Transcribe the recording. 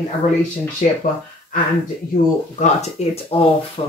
A relationship and you got it off.